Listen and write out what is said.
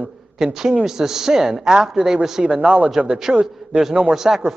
Continues to sin after they receive a knowledge of the truth, there's no more sacrifice.